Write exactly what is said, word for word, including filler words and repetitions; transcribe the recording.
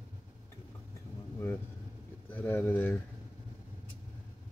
Come up with, get that out of there.